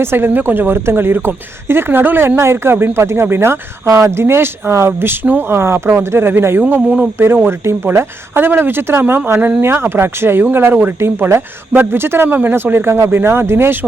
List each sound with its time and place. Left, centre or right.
0.0 s speech: right